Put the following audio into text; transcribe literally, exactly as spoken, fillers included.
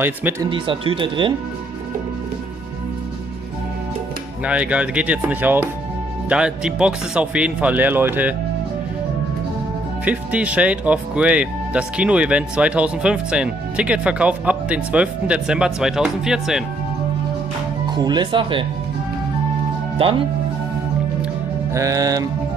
Jetzt mit in dieser Tüte drin. Na egal, geht jetzt nicht auf. Da, die Box ist auf jeden Fall leer, Leute. Fifty Shades of Grey, das Kino-Event zweitausendfünfzehn. Ticketverkauf ab den zwölften Dezember zweitausendvierzehn. Coole Sache. Dann, ähm,